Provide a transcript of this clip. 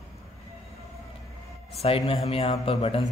Side में हमें यहाँ पर बटन।